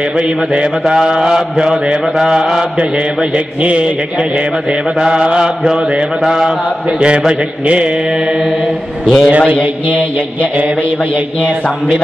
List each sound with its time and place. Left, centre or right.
0.9 s mantra: centre
5.1 s mantra: right
6.2 s mantra: centre
7.0 s mantra: right
9.0 s a man's voice: centre